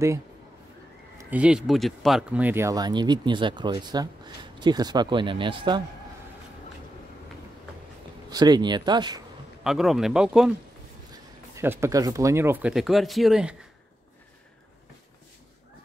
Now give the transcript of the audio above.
Здесь будет парк мэрии Алании, вид не закроется. Тихо, спокойное место. Средний этаж, огромный балкон. Сейчас покажу планировку этой квартиры.